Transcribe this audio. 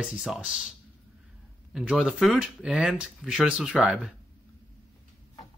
Sauce. Enjoy the food and be sure to subscribe.